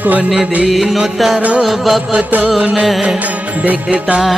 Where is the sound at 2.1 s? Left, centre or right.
Right.